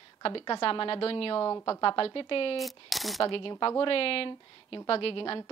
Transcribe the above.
Kasama na doon yung pagpapalpitate, yung pagiging pagurin, yung pagiging.